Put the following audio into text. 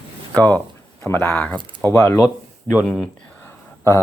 ก็ธรรมดาครับ เพราะว่ารถยนต์